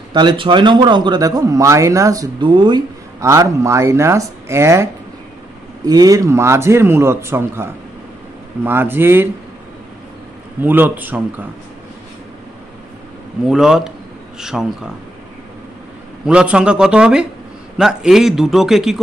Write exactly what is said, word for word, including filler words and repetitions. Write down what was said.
তাহলে ছয় নম্বর অঙ্কটা দেখো, মাইনাস দুই আর মাইনাস এক এর মাঝের মূলদ সংখ্যা, মাঝের মূলদ সংখ্যা, মূলদ সংখ্যা, মূলদ সংখ্যা কত হবে না, এই দুটোকে কি?